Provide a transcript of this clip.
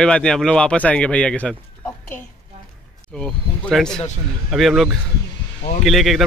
कोई बात नहीं, हम लोग वापस आएंगे भैया के साथ। ओके। तो फ्रेंड्स अभी हम लोग किले के एकदम।